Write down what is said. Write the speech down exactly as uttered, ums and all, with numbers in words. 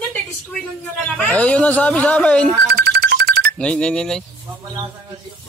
Diskwino nyo na naman. Eh, yun ang sabi sa amin. Nay, nay, nay, nay.